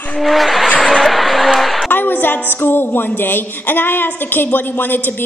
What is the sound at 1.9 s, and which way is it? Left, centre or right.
Speech, left.